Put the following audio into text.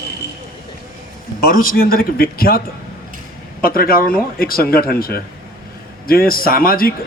ભરૂચની અંદર એક વિખ્યાત પત્રકારોનો એક સંગઠન છે, જે સામાજિક.